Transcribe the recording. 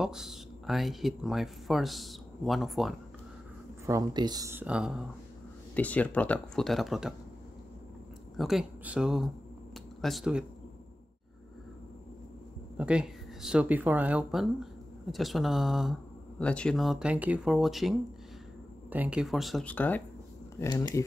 Box, I hit my first one of one from this this year product, Futera product. Okay, so let's do it. Okay, so before I open, I just wanna let you know thank you for watching, thank you for subscribe, and if